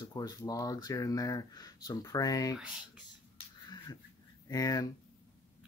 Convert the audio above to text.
Of course, vlogs here and there, some pranks, and